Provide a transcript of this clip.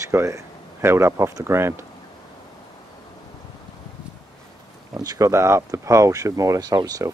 Just got it held up off the ground. Once you've got that up, the pole should more or less hold itself.